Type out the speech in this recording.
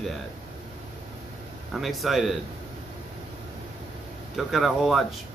That. I'm excited. Don't got a whole lot.